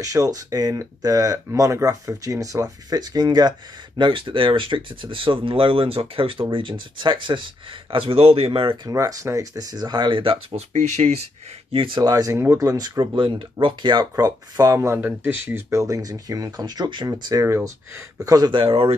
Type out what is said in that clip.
Schultz, in the monograph of genus Elaphe Fitzinger, notes that they are restricted to the southern lowlands or coastal regions of Texas. As with all the American rat snakes, this is a highly adaptable species, utilizing woodland, scrubland, rocky outcrop, farmland and disused buildings and human construction materials. Because of their